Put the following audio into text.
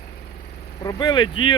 Пробили дір.